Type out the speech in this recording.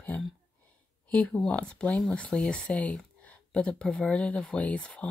Him. He who walks blamelessly is saved, but the perverted of ways fall.